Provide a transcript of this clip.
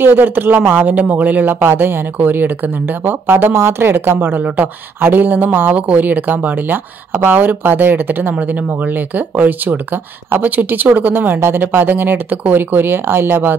ചെയ്തെടുത്തിട്ടുള്ള മാവിന്റെ മുകളിലുള്ള പത ഞാൻ കോരിയെടുക്കുന്നുണ്ട്. അപ്പോൾ പത മാത്രമേ എടുക്കാൻ പാടുള്ളൂ കേട്ടോ, അടിയിൽ നിന്ന് മാവ് കോരിയെടുക്കാൻ പാടില്ല. അപ്പോൾ ആ ഒരു പത എടുത്തിട്ട് നമ്മളിതിന്റെ മുകളിലേക്ക് ഒഴിച്ചു കൊടുക്കുക. അപ്പോൾ ചുറ്റിച്ചു കൊടുക്കൊന്നും വേണ്ട, അതിന്റെ പത ഇങ്ങനെ എടുത്ത് കോരി കോരി എല്ലാ ഭാഗത്തും.